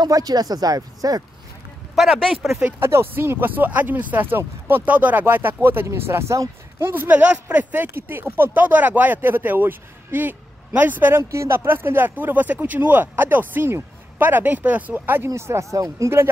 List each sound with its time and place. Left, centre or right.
0.0 s speech: right
2.0 s speech: centre
2.8 s speech: right
6.9 s speech: right
11.2 s speech: right
15.2 s speech: right